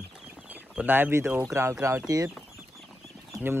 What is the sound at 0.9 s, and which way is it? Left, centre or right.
Speech, right.